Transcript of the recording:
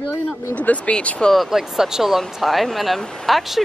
Really not been to this beach for like such a long time, and I'm actually